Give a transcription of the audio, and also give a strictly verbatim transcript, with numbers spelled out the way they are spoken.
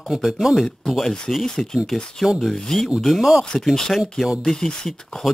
Complètement, mais pour L C I, c'est une question de vie ou de mort. C'est une chaîne qui est en déficit chronique.